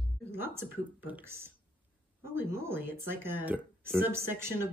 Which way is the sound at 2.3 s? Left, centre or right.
Right.